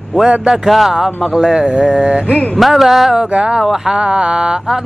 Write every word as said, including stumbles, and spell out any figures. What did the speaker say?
Weedha kaa maqle maba ogaa waxaa.